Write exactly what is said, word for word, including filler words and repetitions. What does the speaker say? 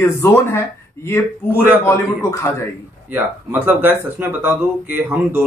ये जोन है, ये पूरे बॉलीवुड को खा जाएगी। या मतलब गाइस सच में बता दूं कि हम दोनों।